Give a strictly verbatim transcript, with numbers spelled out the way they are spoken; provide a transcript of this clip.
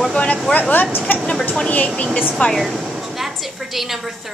We're going up, we're up, we're up to cut number twenty-eight being misfired. Well, that's it for day number thirty.